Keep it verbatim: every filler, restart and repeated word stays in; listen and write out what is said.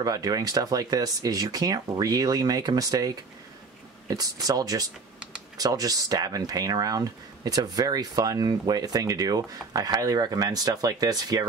About doing stuff like this is you can't really make a mistake. It's, it's all just it's all just stabbing paint around. It's a very fun way thing to do. I highly recommend stuff like this if you ever